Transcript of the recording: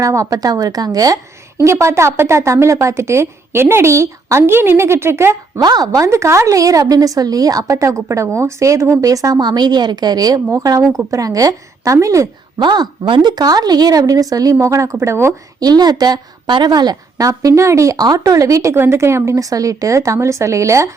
அப்பத்தாவும் இருக்காங்க. இங்க பார்த்தா அப்பத்தா தமிழை பார்த்துட்டு, என்னடி அங்கேயே நின்னுகிட்டு இருக்க, வா வந்து கார்ல ஏறு அப்படின்னு சொல்லி அப்பத்தா கூப்பிடவும் சேதுவும் பேசாம அமைதியா இருக்காரு. மோகனாவும் கூப்பிடுறாங்க, தமிழ் வா வந்து கார்ல ஏறு அப்படின்னு சொல்லி மோகனா கூப்பிடவும், இல்ல அத்தை பரவாயில்ல நான் பின்னாடி ஆட்டோல வீட்டுக்கு வந்துக்கிறேன் அப்படின்னு சொல்லிட்டு தமிழ் சொல்லையில.